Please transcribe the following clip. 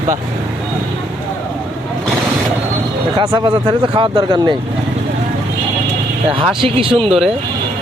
বাহ, কাঁচা বাজার থেকে তো খাওয়ার দরকার নেই। হাসি কি সুন্দর।